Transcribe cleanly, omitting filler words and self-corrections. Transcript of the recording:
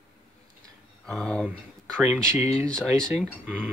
Cream cheese icing.